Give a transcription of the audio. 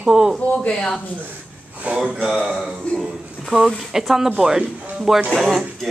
खो गया हूँ। It's on the board. Board पर है।